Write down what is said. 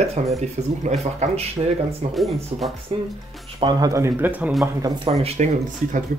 Blätter mehr. Die versuchen einfach ganz schnell ganz nach oben zu wachsen, sparen halt an den Blättern und machen ganz lange Stängel und es sieht halt wirklich